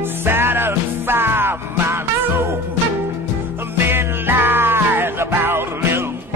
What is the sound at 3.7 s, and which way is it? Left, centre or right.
Music, right.